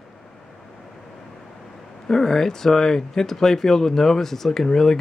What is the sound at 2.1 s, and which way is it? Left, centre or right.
Speech, centre.